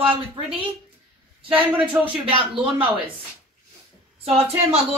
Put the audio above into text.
With Brittany. Today I'm going to talk to you about lawnmowers. So I've turned my lawn